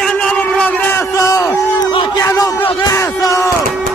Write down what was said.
É Novo Progresso! Aqui é Novo Progresso!